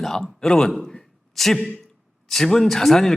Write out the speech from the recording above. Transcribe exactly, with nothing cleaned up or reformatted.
여러분, 집, 집은 자산일.